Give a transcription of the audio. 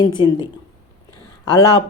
అలా.